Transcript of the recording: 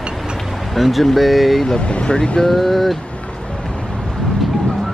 Engine bay looking pretty good.